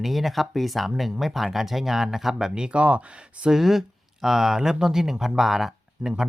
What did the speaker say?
นี้นะครับปี 31 ไม่ผ่านการใช้งานนะครับ แบบนี้ก็ซื้อ เริ่มต้นที่ 1,000 บาทอะ1,000